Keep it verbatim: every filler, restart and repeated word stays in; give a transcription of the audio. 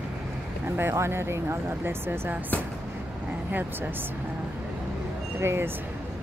And by honoring, Allah blesses us and helps us uh, raise.